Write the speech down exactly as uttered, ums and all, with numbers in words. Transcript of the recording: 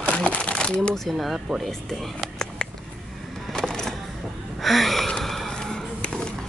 Ay, estoy emocionada por este. Ay.